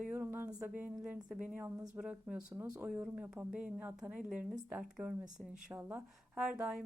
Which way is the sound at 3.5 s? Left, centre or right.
Centre.